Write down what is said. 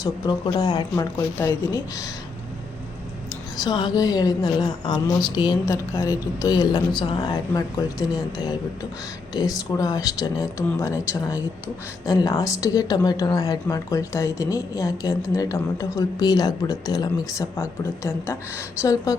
ಸೊಪ್ಪು ಕೂಡ ಆ್ಯಡ್ ಮಾಡ್ಕೊಳ್ತಾ ಇದ್ದೀನಿ. ಸೊ ಆಗ ಹೇಳಿದ್ನಲ್ಲ, ಆಲ್ಮೋಸ್ಟ್ ಏನು ತರಕಾರಿ ಇರುತ್ತೋ ಎಲ್ಲನೂ ಸಹ ಆ್ಯಡ್ ಮಾಡ್ಕೊಳ್ತೀನಿ ಅಂತ ಹೇಳ್ಬಿಟ್ಟು. ಟೇಸ್ಟ್ ಕೂಡ ಅಷ್ಟೇ ತುಂಬಾ ಚೆನ್ನಾಗಿತ್ತು. ನಾನು ಲಾಸ್ಟಿಗೆ ಟೊಮೆಟೊನ ಆ್ಯಡ್ ಮಾಡ್ಕೊಳ್ತಾ ಇದ್ದೀನಿ. ಯಾಕೆ ಅಂತಂದರೆ tomato full peel ಆಗಿಬಿಡುತ್ತೆ, ಎಲ್ಲ ಮಿಕ್ಸಪ್ ಆಗಿಬಿಡುತ್ತೆ ಅಂತ. ಸ್ವಲ್ಪ.